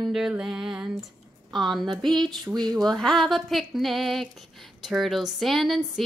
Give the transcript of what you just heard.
Wonderland. On the beach we will have a picnic. Turtles, sand and sea.